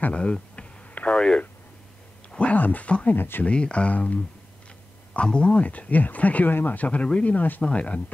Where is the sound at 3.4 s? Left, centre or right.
Centre.